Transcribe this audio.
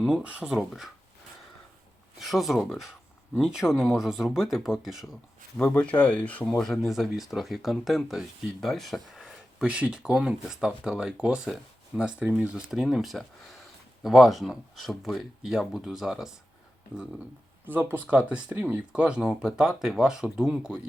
Ну, що зробиш? Що зробиш? Нічого не можу зробити поки що. Вибачаю, що, може, не завіз трохи контента, ждіть далі. Пишіть коменти, ставте лайкоси. На стрімі зустрінемося. Важно, щоб ви, я буду зараз запускати стрім і в кожного питати вашу думку.